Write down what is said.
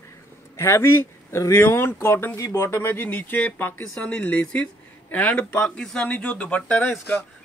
Heavy rayon cotton की bottom है जी, नीचे पाकिस्तानी लेसिस एंड पाकिस्तानी जो दुपट्टा है ना इसका।